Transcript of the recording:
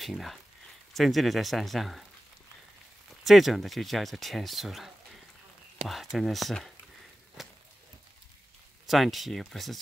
平了，真正的在山上，这种的就叫做天书了。哇，真的是转体不是。